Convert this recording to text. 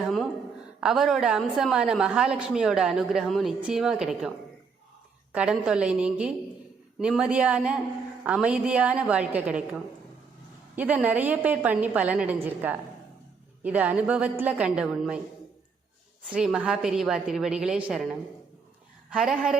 அவரோட அம்சமான மகாலட்சுமியோட அனுகிரகமும் நிச்சயமாக கிடைக்கும். கடன் தொல்லை நீங்கி நிம்மதியான அமைதியான வாழ்க்கை கிடைக்கும். இதை நிறைய பேர் பண்ணி பலனடைஞ்சிருக்கா. இது அனுபவத்தில் கண்ட உண்மை. ஸ்ரீ மகாபெரிவா திருவடிகளே சரணம். ஹரஹர.